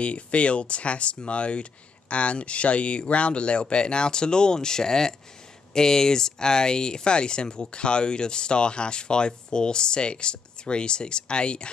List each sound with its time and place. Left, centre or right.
0.0 s speech: left